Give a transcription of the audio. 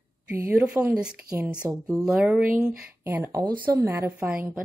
Beautiful on the skin, so blurring and also mattifying, but